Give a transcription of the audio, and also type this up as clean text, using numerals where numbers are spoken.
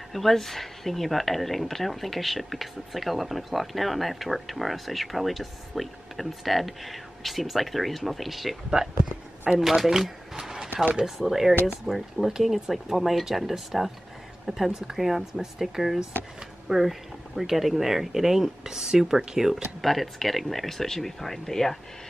I was thinking about editing, but I don't think I should because it's like 11 o'clock now and I have to work tomorrow, so I should probably just sleep instead, which seems like the reasonable thing to do. But I'm loving how this little area is looking. It's like all my agenda stuff, my pencil crayons, my stickers. We're getting there. It ain't super cute, but it's getting there, so it should be fine. But yeah,